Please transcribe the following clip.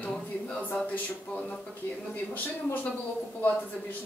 То він за те, щоб навпаки нові машини можна було купувати за більш.